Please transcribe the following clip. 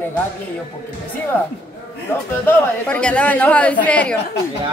Negar, dije yo, porque me iba. No, pero no, vaya, porque andaba enojado y serio.